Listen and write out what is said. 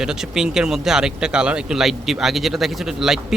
এটা হচ্ছে পিঙ্কের মধ্যে আরেকটা কালার, একটু লাইট ডিপ, আগে যেটা দেখেছি ওটা লাইট।